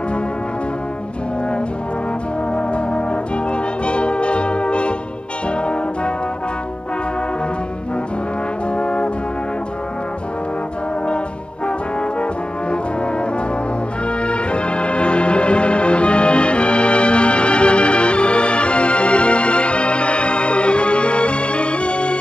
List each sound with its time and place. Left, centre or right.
2.5 s brass instrument: left
3.5 s music: left
5.5 s brass instrument: left
8.7 s brass instrument: left
14.2 s music: left